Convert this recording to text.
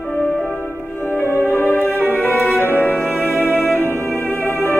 (no speech)